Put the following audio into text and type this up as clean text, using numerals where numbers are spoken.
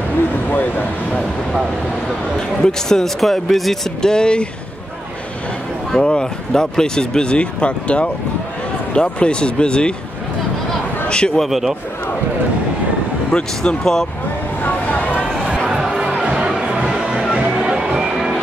Brixton's quite busy today. That place is busy, packed out. That place is busy. Shit weather though. Brixton pub.